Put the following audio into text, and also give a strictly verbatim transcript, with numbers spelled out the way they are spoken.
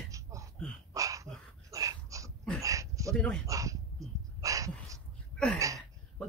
One, two, nine.